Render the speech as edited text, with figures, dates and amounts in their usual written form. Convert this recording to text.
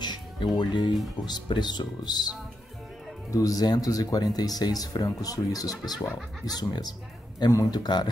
Eu olhei os preços. 246 francos suíços, pessoal. Isso mesmo. É muito caro.